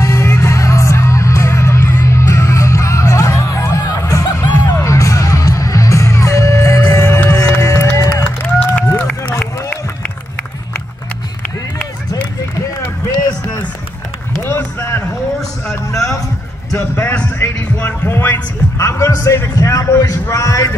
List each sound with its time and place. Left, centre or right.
0.0 s music: left
8.2 s run: centre
14.4 s run: left
16.7 s a sound: left
18.0 s heart sounds: left
18.8 s music: left
19.5 s a sound: left